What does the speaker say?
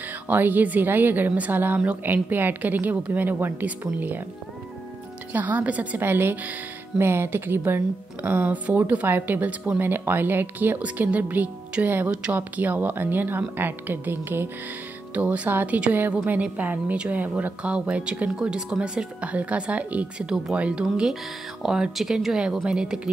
और ये ज़ीरा या गरम मसाला हम लोग एंड पे ऐड करेंगे, वो भी मैंने 1 टीस्पून लिया है। तो यहाँ पे सबसे पहले मैं तकरीबन 4 to 5 table spoon मैंने ऑयल ऐड किया। उसके अंदर ब्रिक जो है वो चॉप किया हुआ अनियन हम ऐड कर देंगे। तो साथ ही जो है वो मैंने पैन में जो है वो रखा हुआ है चिकन को, जिसको मैं सिर्फ हल्का सा 1 से 2 बॉयल दूंगी। और चिकन जो है वो मैंने तकरीबन